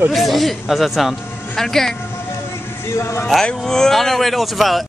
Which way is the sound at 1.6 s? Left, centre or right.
Centre.